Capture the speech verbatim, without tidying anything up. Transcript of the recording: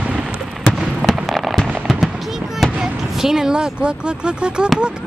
Keenan, look, look, look, look, look, look, look.